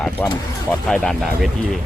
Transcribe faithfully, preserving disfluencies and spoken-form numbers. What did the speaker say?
ความปลอดภัยด้านหน้าเวที